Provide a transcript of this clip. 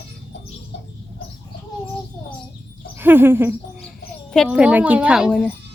เพชรเพิ่นน่ะกินข้าวเพิ่นน่ะ